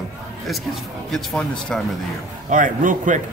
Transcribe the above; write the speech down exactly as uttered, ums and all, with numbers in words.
This gets, gets fun this time of the year. All right, real quick.